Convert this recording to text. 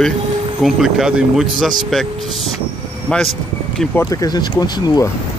Complicado em muitos aspectos, mas o que importa é que a gente continua.